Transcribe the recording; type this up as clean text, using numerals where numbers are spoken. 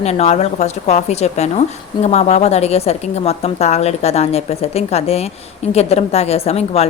నేను నార్మల్గా first coffee చెప్పాను. ఇంకా మా బాబు అది అడిగేసరికి ఇంకా మొత్తం తాగలేడు కదా అని చెప్పేసి అయితే ఇంకా అదే ఇంకిద్దరం తాగేసాము. ఇంక వాళ్ళు.